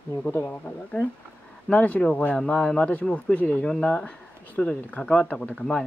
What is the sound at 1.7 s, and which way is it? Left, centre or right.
Speech, left.